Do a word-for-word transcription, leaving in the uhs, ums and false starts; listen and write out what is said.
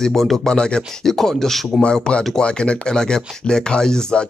Sibona into yokubana ke ikhona into eshukumayo phakathi kwakhe neqela ke leKaizer.